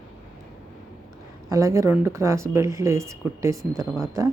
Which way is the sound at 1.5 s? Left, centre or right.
Centre.